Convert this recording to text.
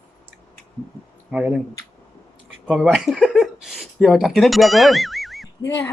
เอาอย่างหนึ่ง พอไม่ไหว เดี๋ยวจัดกินให้เปลือกเลย นี่ไง